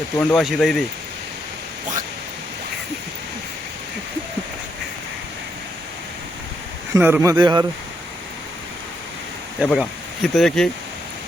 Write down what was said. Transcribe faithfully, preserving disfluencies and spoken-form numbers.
तोंडवाशी दे. नर्मदे हर. हे बघा, इथं एक आहे.